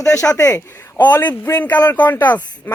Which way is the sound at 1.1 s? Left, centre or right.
Left.